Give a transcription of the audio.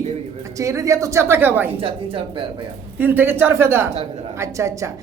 আচ্ছা, এটা দিয়ে তো চাতাকা ভাই। 3-4 পেয়ার ভাইয়া। 3 থেকে 4 ফেদার। 4 ফেদার, হ্যাঁ। আচ্ছা।